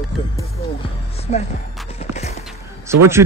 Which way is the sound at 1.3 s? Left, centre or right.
Centre.